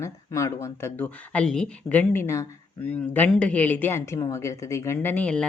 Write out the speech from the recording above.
ಮಾಡುವಂಥದ್ದು. ಅಲ್ಲಿ ಗಂಡು ಹೇಳಿದ್ದೇ ಅಂತಿಮವಾಗಿರುತ್ತದೆ. ಗಂಡನೇ ಎಲ್ಲ.